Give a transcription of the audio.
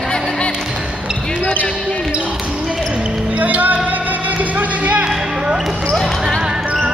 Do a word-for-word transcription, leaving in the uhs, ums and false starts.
いやいや、いけいけいけ、一人でいけ。